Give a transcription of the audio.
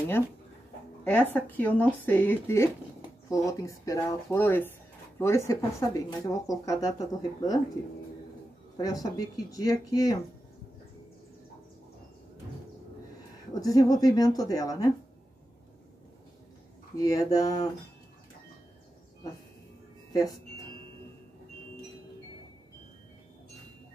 Essa aqui eu não sei de, vou ter que esperar ela florescer para saber, mas eu vou colocar a data do replante para eu saber que dia que o desenvolvimento dela, né? E é da festa.